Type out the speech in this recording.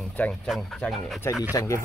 Chanh chanh chanh chanh đi chanh cái.